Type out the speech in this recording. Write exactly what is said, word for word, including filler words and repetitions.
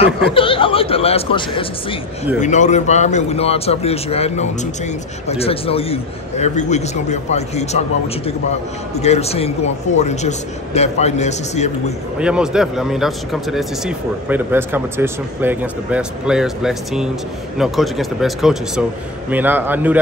Okay, I like that last question, S E C. Yeah. We know the environment. We know how tough it is. You're adding on mm-hmm. two teams like yeah. Texas O U. Every week it's gonna be a fight. Can you talk about what you think about the Gators team going forward and just that fight in the S E C every week? Well, yeah, most definitely. I mean, that's what you come to the S E C for. Play the best competition, play against the best players, best teams, you know, coach against the best coaches. So, I mean, I, I knew that.